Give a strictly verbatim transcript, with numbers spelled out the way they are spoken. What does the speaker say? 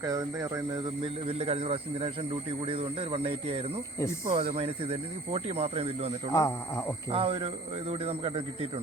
എന്താ പറയുന്നത്, bill bill കഴിഞ്ഞ പ്രാവശ്യം ജനറേഷൻ ഡ്യൂട്ടി കൂടിയതുകൊണ്ട് ഒരു വൺ എയ്റ്റി ആയിരുന്നു. ഇപ്പോൾ അത് മൈനസ് ചെയ്തിട്ട് ഫോർട്ടി മാത്രമേ ബില്ല് വന്നിട്ടുള്ളൂ. ആ ആ ഓക്കെ. ആ ഒരു ഇതുകൂടി നമുക്ക് കിട്ടിയിട്ടുണ്ട്.